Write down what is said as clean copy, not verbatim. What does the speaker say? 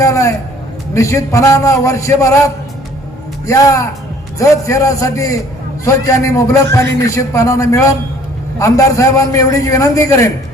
आहे. निश्चितपणानं वर्षभरात या जत शहरासाठी स्वच्छ आणि मुबलक पाणी निश्चितपणानं मिळेल. आमदार साहेबांना मी एवढीच विनंती करेन.